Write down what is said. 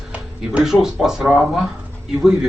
І прийшов Спас Рама і вивів.